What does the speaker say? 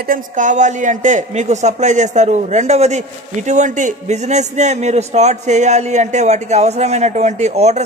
Items కావాలి అంటే మీకు సప్లై చేస్తారు. రెండవది, ఇటువంటి బిజినెస్నే మీరు స్టార్ట్ చేయాలి అంటే వాటికి అవసరమైనటువంటి ఆర్డర్స్.